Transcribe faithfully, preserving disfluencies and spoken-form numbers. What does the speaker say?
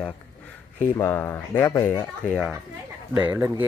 Khi mà bé về thì để lên ghế.